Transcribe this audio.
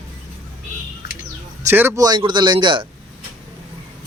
செருப்பு வாங்கி கொடுத்தல எங்க?